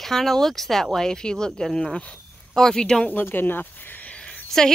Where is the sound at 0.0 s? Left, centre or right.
Centre.